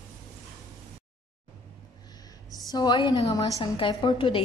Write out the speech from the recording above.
So, ayan na nga mga sangkay for today.